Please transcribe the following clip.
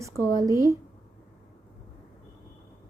చేసుకోవాలి.